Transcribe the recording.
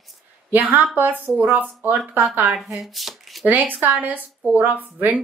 यहाँ पर four of earth का कार्ड है। The next card is four of wind.